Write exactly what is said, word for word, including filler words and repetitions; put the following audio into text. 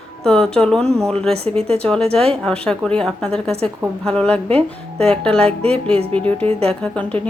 তো চলুন মূল রেসিপিতে চলে যাই। আশা করি আপনাদের কাছে খুব ভালো লাগবে। তো একটা লাইক দিয়ে প্লিজ ভিডিওটি দেখা কন্টিনিউ।